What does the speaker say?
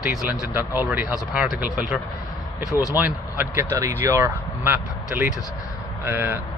Diesel engine that already has a particle filter. If it was mine, I'd get that EGR map deleted.